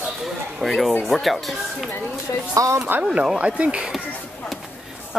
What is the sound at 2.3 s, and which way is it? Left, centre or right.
Speech, left.